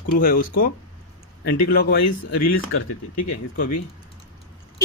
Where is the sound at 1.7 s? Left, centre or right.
Left.